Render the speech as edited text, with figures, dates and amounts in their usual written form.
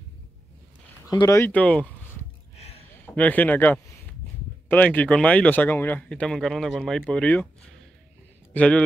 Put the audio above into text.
Un doradito. Mirá el gen acá. Tranqui, con maíz lo sacamos, mirá. Estamos encarnando con maíz podrido. Y salió.